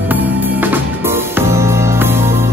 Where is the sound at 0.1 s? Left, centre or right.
Centre.